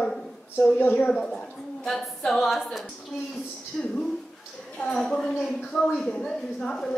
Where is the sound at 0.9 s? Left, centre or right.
Centre.